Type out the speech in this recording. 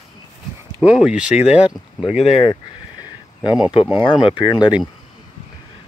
Whoa, you see that? Look at there. Now I'm going to put my arm up here and let him.